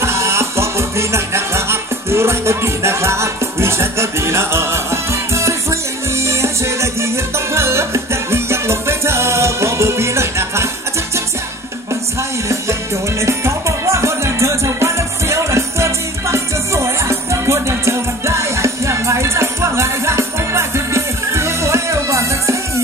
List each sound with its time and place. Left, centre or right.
0.0 s music: right
11.9 s music: right